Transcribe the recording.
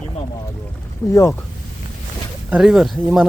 İmam abi o. Yok. River.